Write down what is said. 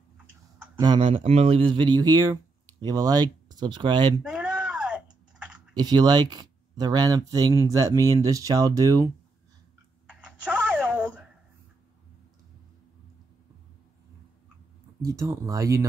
Nah, man, I'm gonna leave this video here. Leave a like, subscribe. No, you're not. If you like the random things that me and this child do. Child? You don't lie, you know.